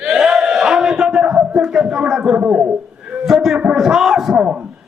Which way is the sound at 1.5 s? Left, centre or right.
Centre.